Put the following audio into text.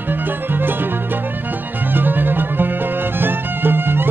(no speech)